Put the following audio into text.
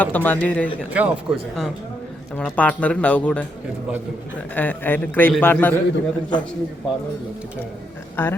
19-ാം തീയതി വരെ. Of course. ആ, നമ്മളെ പാർട്ട്ണർ ഉണ്ടാവും കൂടെ, അതിന്റെ ക്രൈം പാർട്ട്ണർ. ഇതിനകത്ത് എനിക്ക് ആക്ച്വലി പാർട്ണറില്ല, ഒറ്റയ്ക്കാണ്. ആരാ?